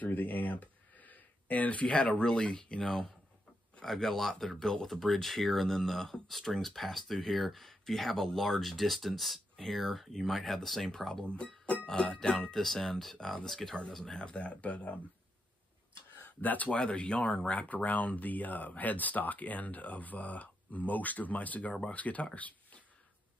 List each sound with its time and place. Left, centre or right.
0.0 s a sound: left
2.0 s speech: left
2.2 s speech: left
3.8 s speech: centre
10.9 s speech: centre
11.4 s speech: left
12.5 s speech: centre
14.2 s speech: left
16.3 s speech: left
16.8 s speech: left